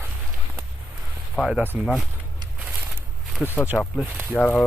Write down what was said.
Faydasından kısa çaplı yarar.